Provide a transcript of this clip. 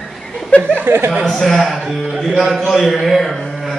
Kinda sad, dude. You gotta color your hair, man.